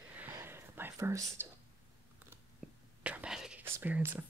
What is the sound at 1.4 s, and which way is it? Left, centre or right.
Speech, right.